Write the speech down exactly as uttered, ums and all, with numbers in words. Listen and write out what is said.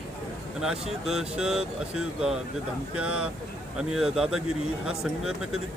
आणि अशी दहशत, अशी जे धमक्या आणि दादागिरी हा संगमनेरनं कधी.